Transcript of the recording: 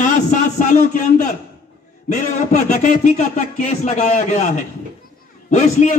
आज 7 सालों के अंदर मेरे ऊपर डकैती का तक केस लगाया गया है। वो इसलिए।